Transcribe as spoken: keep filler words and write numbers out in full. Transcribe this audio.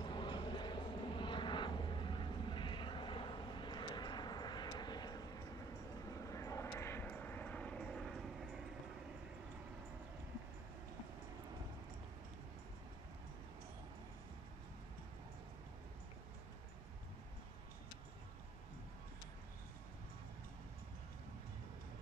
(no speech)